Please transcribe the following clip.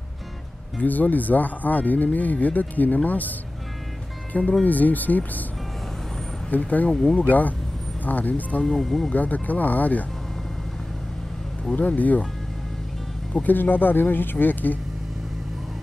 Visualizar a Arena MRV daqui, né? Mas aqui é um dronezinho simples. Ele está em algum lugar. A arena está em algum lugar daquela área. Por ali, ó. Porque de lá da arena a gente vê aqui.